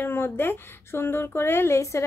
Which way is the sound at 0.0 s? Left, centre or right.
Left.